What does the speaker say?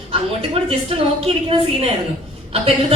അങ്ങോട്ടും ഇങ്ങോട്ടും ജസ്റ്റ് നോക്കിയിരിക്കുന്ന സീനായിരുന്നു. അപ്പൊ എന്റെ അടുത്ത്.